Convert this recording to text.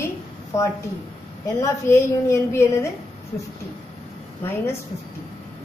40. N of A union B என்னது? 50 minus 50.